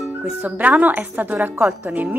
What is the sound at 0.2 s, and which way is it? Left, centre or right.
Speech, right.